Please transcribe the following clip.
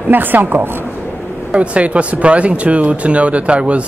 Merci encore. I would say it was surprising to know that I was